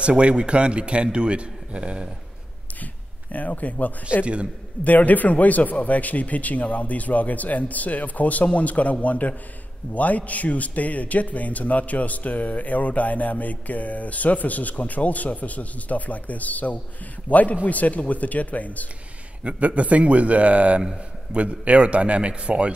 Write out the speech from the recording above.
The way we currently can do it. Yeah, okay. Well, there are different ways of actually pitching around these rockets, and of course someone's going to wonder, why choose jet vanes and not just aerodynamic surfaces, control surfaces and stuff like this? So why did we settle with the jet vanes? The thing with aerodynamic foils